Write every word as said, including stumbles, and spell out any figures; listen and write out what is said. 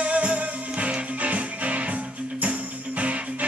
(no speech)